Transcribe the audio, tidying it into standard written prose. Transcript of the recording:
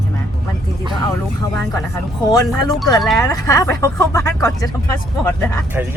ใช่ไหมมันจริงๆต้องเอาลูกเข้าบ้านก่อนนะคะทุกคน ถ้าลูกเกิดแล้วนะคะ ไปเอาเข้าบ้านก่อนจะทำพาสปอร์ตได้ ใครที่